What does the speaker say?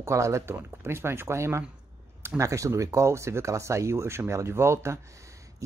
Colar eletrônico, principalmente com a Emma. Na questão do recall, você viu que ela saiu, eu chamei ela de volta.